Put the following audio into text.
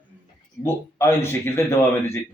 Bu aynı şekilde devam edecek.